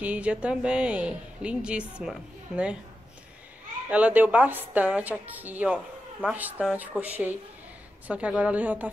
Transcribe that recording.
Orquídea também, lindíssima, né? Ela deu bastante aqui, ó, bastante, ficou cheio. Só que agora ela já tá